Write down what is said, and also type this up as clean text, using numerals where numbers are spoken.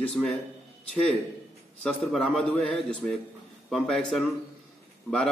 जिसमें 6 शस्त्र बरामद हुए हैं, जिसमें एक पंप एक्शन 12।